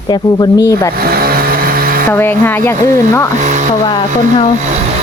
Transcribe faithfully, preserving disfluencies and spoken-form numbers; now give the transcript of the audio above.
แต่ผู้เพิ่นมีบัด แสวงหาอย่างอื่นเนาะเพราะว่าคนเฮา